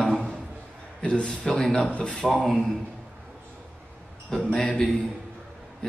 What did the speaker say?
It is filling up the phone, but maybe.